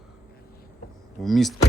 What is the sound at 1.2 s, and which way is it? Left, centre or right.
Speech, centre.